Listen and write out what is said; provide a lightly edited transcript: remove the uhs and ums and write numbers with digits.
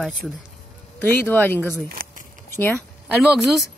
Отсюда. 3, 2, 1, газуй. שנייה. אלמוג, זוז.